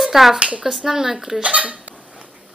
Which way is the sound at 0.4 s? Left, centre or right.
Right.